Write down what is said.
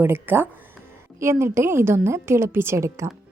കൊടുക്കുക. എന്നിട്ട് ഇതൊന്ന് തിളപ്പിച്ചെടുക്കാം.